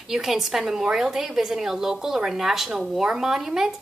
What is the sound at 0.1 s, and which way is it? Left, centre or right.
Speech, centre.